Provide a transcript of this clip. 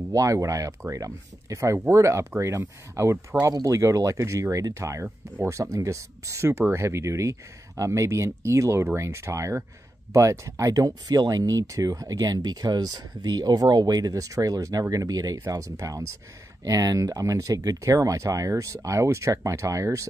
Why would I upgrade them? If I were to upgrade them, I would probably go to like a G-rated tire or something just super heavy duty, maybe an E-load range tire. But I don't feel I need to, again, because the overall weight of this trailer is never going to be at 8,000 pounds. And I'm going to take good care of my tires. I always check my tires.